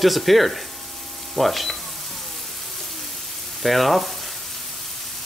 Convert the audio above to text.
Disappeared. Watch. Fan off.